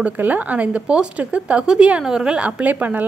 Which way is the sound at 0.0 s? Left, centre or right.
Right.